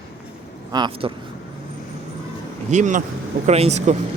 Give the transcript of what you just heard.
Автор гімна українського.